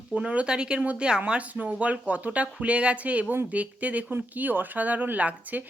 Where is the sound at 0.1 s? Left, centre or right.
Centre.